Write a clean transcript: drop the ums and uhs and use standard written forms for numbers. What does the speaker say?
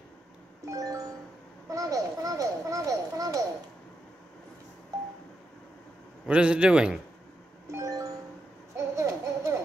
What is it doing?